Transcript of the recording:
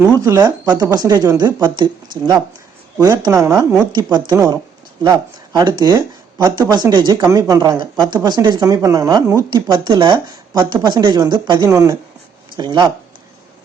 100ல் 10% வந்து 10, சரிங்களா? உயர்த்தினாங்கன்னா 110ன்னு வரும், சரிங்களா? அடுத்து 10% கம்மி பண்ணுறாங்க. 10% கம்மி பண்ணாங்கன்னா 110ல் 10% வந்து 11, சரிங்களா?